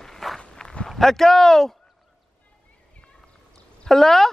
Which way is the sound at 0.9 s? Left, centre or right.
Centre.